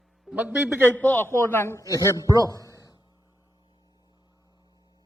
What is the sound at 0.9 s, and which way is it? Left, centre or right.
Speech, left.